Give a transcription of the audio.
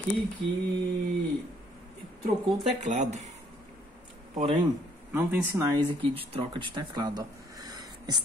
Aqui que trocou o teclado. Porém, não tem sinais aqui de troca de teclado, ó. Esse